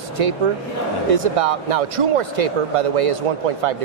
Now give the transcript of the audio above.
Taper is about, now a true Morse taper, by the way, is 1.5